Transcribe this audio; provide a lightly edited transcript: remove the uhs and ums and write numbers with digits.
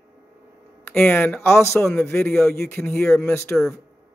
And also in the video, you can hear Mr.